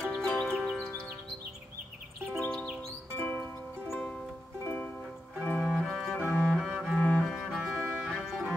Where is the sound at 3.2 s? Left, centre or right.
Centre.